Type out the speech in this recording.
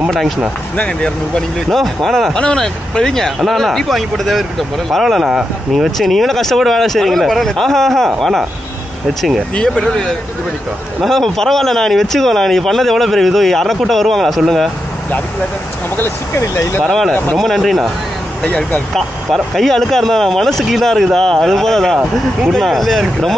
ரொம்ப தேங்க்ஸ்ண்ணா. இந்தாங்க இந்த 200 ரூபாய் நீங்களே. நோ வேணாண்ணா. வேணாம் வேணாம், வைங்க. அண்ணா அண்ணா. டீப் வாங்கி போட்ட தேவை இருக்கட்டும், பரவாயில்ல. பரவாயில்லண்ணா, நீங்கள் வச்சு நீங்களும் கஷ்டப்பட்டு வேலை செய்றீங்களே. பரவாயில்ல. ஆஹா ஆஹா வேணாம், வச்சுங்க. நீயே பெட்ரோல் இது பண்ணிக்கோ. நான் பரவாயில்லண்ணா, நீ வச்சுக்கோண்ணா. நீ பண்ணது எவ்வளோ பெரிய இது, யாரா கூட்டம் வருவாங்களா சொல்லுங்கள். இல்லை, அதுக்கு இல்லை, நமக்கெல்லாம் சிக்கன் இல்லை. இல்லை. பரவாயில்ல, ரொம்ப நன்றிண்ணா. கை அழுக்கா இருக்கு. கை அழுக்கா இருந்தா மனசு க்ளீனாக இருக்குதா, அது போலதான். குட்ண்ணா, ரொம்ப.